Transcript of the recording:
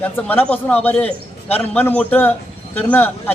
त्यांचं मनापासून आभारी आहे, कारण मन मोठं करणं.